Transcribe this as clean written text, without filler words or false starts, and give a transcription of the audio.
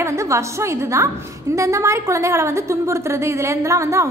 வந்து வருஷம் இதுதான். இந்த மாதிரி குழந்தைகளை வந்து துன்புறுத்துறது இதுலேருந்துலாம் வந்து.